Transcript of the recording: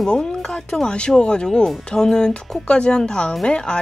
뭔가 좀 아쉬워가지고 저는 투코까지 한 다음에